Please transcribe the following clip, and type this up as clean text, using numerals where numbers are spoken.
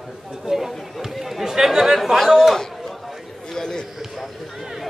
Ich nehme den Ball.